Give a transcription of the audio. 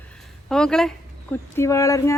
അപ്പോൾ മക്കളെ, കുറ്റിവാളരങ്ങ.